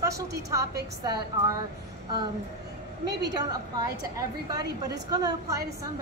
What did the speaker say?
Specialty topics that are maybe don't apply to everybody, but it's going to apply to somebody.